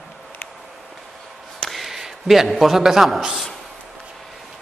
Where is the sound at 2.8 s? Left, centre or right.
Centre.